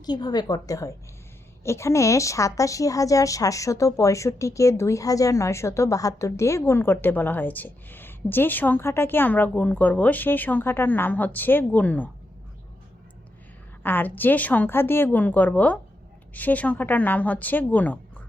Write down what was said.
কিভাবে করতে হয়? এখানে 87,765কে 2972 দিয়ে গুণ করতে বলা হয়েছে। যে সংখ্যাটাকে আমরা গুণ করব সেই সংখ্যাটার নাম হচ্ছে গুণ্য, আর যে সংখ্যা দিয়ে গুণ করব সে সংখ্যাটার নাম হচ্ছে গুণক।